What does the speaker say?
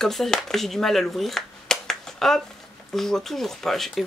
Comme ça, j'ai du mal à l'ouvrir. Hop, je vois toujours pas.